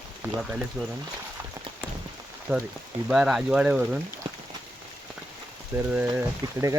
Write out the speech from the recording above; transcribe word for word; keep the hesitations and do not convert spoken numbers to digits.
थिबा पॅलेसवरून, सॉरी, थिबा राजवाड्यावरून. तर अं, तिकडे काय.